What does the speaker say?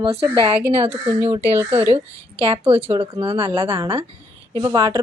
Almost ബാഗിനകത്ത് കുഞ്ഞു കുട്ടികൾക്ക് ഒരു ക്യാപ്പ് വെച്ച് കൊടുക്കുന്നത് നല്ലതാണ്. ഇപ്പോൾ വാട്ടർ.